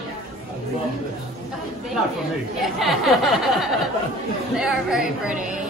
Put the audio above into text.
I love this. Not for me. Yeah. They are very pretty.